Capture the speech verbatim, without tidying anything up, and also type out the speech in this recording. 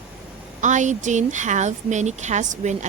I didn't have many cats when.